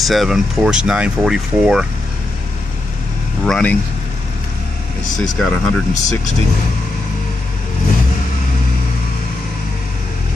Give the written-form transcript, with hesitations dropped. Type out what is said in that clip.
7 Porsche 944 running. It's got 160.